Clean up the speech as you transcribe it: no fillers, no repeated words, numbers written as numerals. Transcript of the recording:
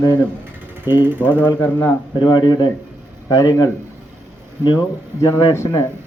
ഈ ബോധവൽക്കരണ പരിപാടിയുടെ കാര്യങ്ങൾ ന്യൂ ജനറേഷന്.